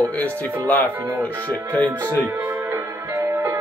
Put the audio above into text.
EST for life, you know what shit. KMC.